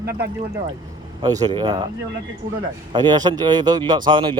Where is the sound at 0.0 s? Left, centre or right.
Right.